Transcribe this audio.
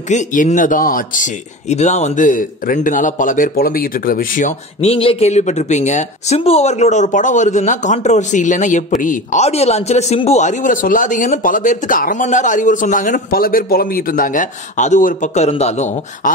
என்னதான் ஆச்சு? இதுதான் வந்து 2 நாளா பல பேர் புலம்பிக்கிட்டு இருக்கிற விஷயம். நீங்களே கேள்விப்பட்டிருப்பீங்க, சிம்பு அவர்களோட ஒரு படம் வருதுன்னா கான்ட்ரவர்சி இல்லைன்னா எப்படி? ஆடியோ லான்ச்ல சிம்பு அறிவுரை சொல்லாதீங்கன்னு பல பேர்த்துக்கு அரை மணி நேரம் அறிவுரை சொன்னாங்கன்னு பல பேர் புலம்பிக்கிட்டு இருந்தாங்க. அது ஒரு பக்கம் இருந்தாலும்,